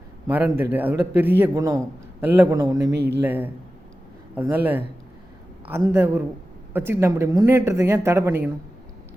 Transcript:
மறந்துடு. அதோட பெரிய குணம், நல்ல குணம் ஒன்றுமே இல்லை. அதனால் அந்த ஒரு வச்சுக்கிட்டு நம்முடைய முன்னேற்றத்தை ஏன் தடை பண்ணிக்கணும்?